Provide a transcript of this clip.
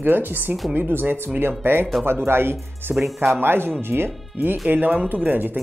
Gigante, 5.200 mAh, então vai durar aí, se brincar, mais de um dia. E ele não é muito grande, tem